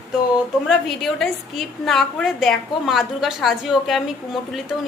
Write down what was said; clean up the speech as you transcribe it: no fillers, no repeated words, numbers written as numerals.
তো তোমরা ভিডিওটা স্কিপ না করে দেখো। মা দুর্গা সাজিয়ে ওকে আমি কুমোরটুলিতেও